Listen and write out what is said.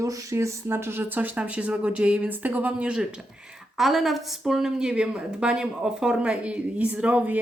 Już jest, znaczy, że coś tam się złego dzieje, więc tego Wam nie życzę. Ale nad wspólnym, nie wiem, dbaniem o formę i zdrowie.